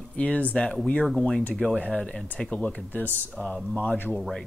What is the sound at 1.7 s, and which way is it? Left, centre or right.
Speech, left.